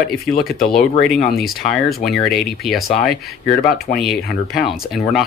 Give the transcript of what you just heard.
But if you look at the load rating on these tires, when you're at 80 PSI, you're at about 2,800 pounds, and we're not